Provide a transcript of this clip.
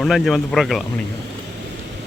இங்கே வந்து புறக்கலாம் நீங்கள்.